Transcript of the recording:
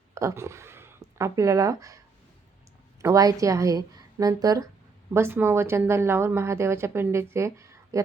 आपल्याला व्हायचे आहे. नंतर भस्म व चंदन लावून महादेवाच्या पिंडीचे.